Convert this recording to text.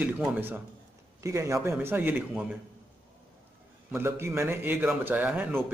लिखूंगा हमेशा, ठीक है, यहाँ पे हमेशा ये लिखूंगा मैं, मतलब कि मैंने 1 ग्राम बचाया है 9।